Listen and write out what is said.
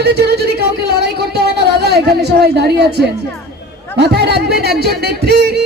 জন্য যদি কাউকে লড়াই করতে হয় না দাদা, এখানে সবাই দাঁড়িয়ে আছেন, মাথায় রাখবেন একজন নেত্রী।